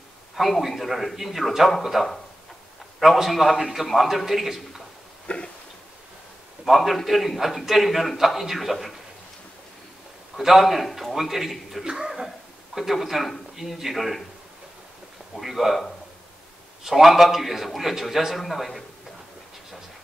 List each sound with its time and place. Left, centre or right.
0.4 s a man's voice: centre
5.2 s a sound: left
6.6 s a man's voice: centre
10.3 s a man's voice: centre
11.8 s speech: centre
12.7 s a man's voice: centre
15.3 s a man's voice: centre
16.8 s a man's voice: centre